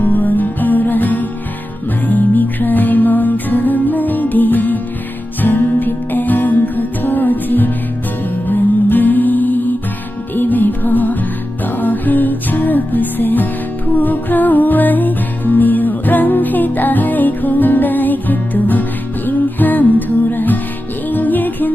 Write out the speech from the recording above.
ห่วงอะไร ไม่มีใครมองเธอไม่ดี ฉันผิดเองขอโทษทีที่วันนี้ ดีไม่พอ ต่อให้เชือกวิเศษผูกเราไว้เหนี่ยวรั้งให้ตายคงได้แค่ตัว ยิ่งห้ามเท่าไร ยิ่งยื้อแค่